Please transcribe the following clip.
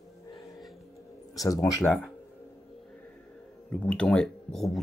Ça se branche là. Le bouton est gros bouton.